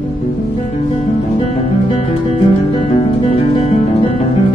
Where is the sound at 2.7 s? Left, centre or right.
Left.